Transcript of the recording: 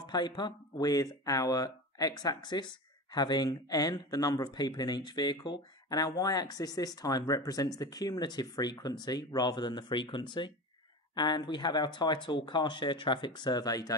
Paper with our x-axis having n, the number of people in each vehicle, and our y-axis this time represents the cumulative frequency rather than the frequency. And we have our title, Carshare Traffic Survey